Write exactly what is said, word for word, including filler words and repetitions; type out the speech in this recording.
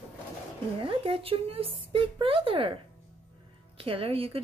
Yeah, that's your new big brother. Killer, you gonna